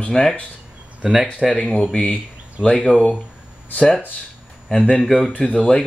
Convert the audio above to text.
Next, the next heading will be Lego sets, and then go to the